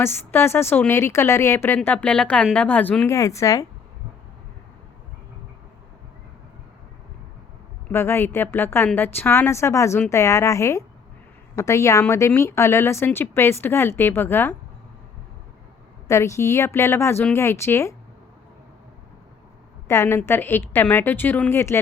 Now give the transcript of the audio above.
मस्त असा सोनेरी कलर येईपर्यंत आपल्याला कांदा भाजून घ्यायचा आहे. बघा इथे आपला कांदा छान असा भाजून तयार आहे. आता यामध्ये मी आलं लसूणची पेस्ट घालते बघा, तर ही आपल्याला भाजून घ्यायची आहे. त्यानंतर एक टमॅटो चिरून घेतलेला.